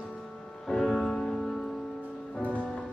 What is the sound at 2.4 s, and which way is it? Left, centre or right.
Music, left.